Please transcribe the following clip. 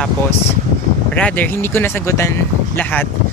Tapos, rather, hindi ko nasagutan lahat.